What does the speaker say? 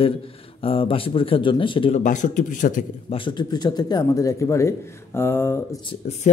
বার্ষিক পরীক্ষার জন্য, সেটি হলো 62 পৃষ্ঠা থেকে। 62 পৃষ্ঠা থেকে আমাদের একেবারে।